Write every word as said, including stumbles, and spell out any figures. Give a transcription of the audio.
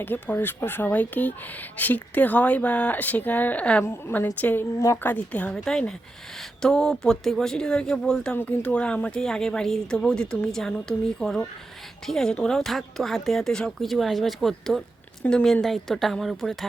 পরস্পর সবাইকেই শিখতে হয় বা শেখার মানে যে মকা দিতে হবে, তাই না? তো প্রত্যেক বছরই ওদেরকে বলতাম, কিন্তু ওরা আমাকেই আগে বাড়িয়ে দিত, বৌদি তুমি জানো, তুমিই করো, ঠিক আছে। তো ওরাও থাকতো, হাতে হাতে সব কিছু বাজবাজ করতো, কিন্তু মেন দায়িত্বটা আমার উপরে থাকতো।